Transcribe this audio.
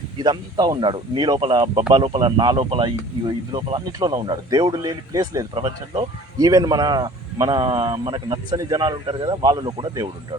ఇదంతా ఉన్నాడు. నీ లోపల, బబ్బా లోపల, నా లోపల, ఇది లోపల, అన్నిట్లోనే ఉన్నాడు. దేవుడు లేని ప్లేస్ లేదు ప్రపంచంలో. ఈవెన్ మనకు నచ్చని జనాలు ఉంటారు కదా, వాళ్ళలో కూడా దేవుడు ఉంటాడు.